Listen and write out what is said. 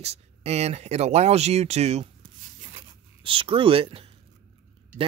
And it allows you to screw it down.